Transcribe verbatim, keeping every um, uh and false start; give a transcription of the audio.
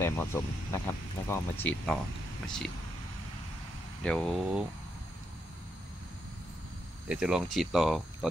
แต่เหมาะสมนะครับ แล้วก็มาฉีดต่อมาฉีด เดี๋ยว เดี๋ยวจะลองฉีดต่อตอน